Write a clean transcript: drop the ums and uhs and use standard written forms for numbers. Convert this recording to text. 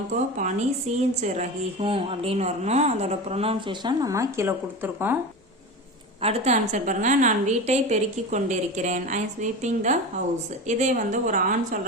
को पानी सींच रही हूँ அப்படின்னு வரணும். அதோட ப்ரொனவுன்சியேஷன் நம்ம கீழே கொடுத்துருக்கோம். அடுத்த ஆன்சர் பாருங்க. நான் வீட்டை பெருக்கி கொண்டிருக்கிறேன். I sweeping the house. இதே வந்து ஒரு ஆண் சொல்கிற.